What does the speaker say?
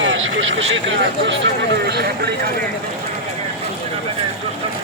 খুশখুশি।